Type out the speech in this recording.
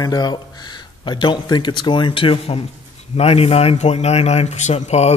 Out. I don't think it's going to. I'm 99.99% positive.